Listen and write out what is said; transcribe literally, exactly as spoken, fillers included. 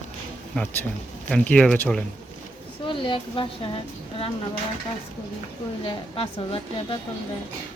আচ্ছা, তখন কীভাবে চলেন? চলে এক বাসায় রান্না বাড়ার কাজ করি, করলে পাঁচ হাজার টাকা বেতন দেয়।